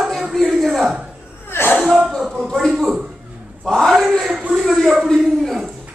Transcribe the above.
எப்படி எடுக்கிறதா அதுதான் படிப்பு. பாடங்களை புரிவது எப்படின்னு.